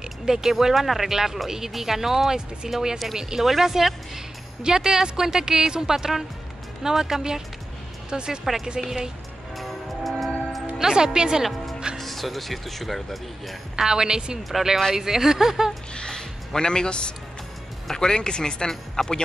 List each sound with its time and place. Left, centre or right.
0.2 s speech: centre
8.8 s speech: centre
10.8 s speech: centre
12.0 s speech: centre
13.7 s speech: centre
15.9 s speech: left